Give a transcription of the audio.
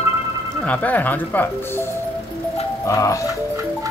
Not bad, $100.